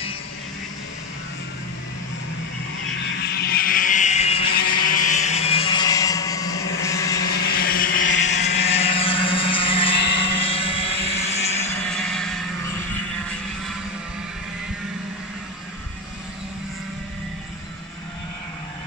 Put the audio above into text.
(no speech)